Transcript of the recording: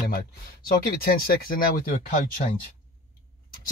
Mode. So I'll give it 10 seconds and now we'll do a code change.